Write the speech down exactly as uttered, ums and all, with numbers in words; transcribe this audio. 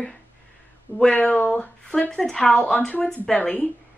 Will flip the towel onto its belly.